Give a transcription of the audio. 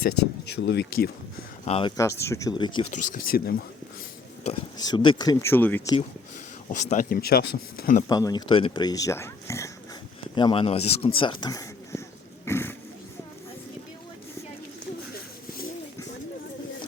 Чоловіків. Але кажуть, що чоловіків в Трускавці нема. То сюди, крім чоловіків, останнім часом, та, напевно, ніхто і не приїжджає. Я маю на увазі з концертами.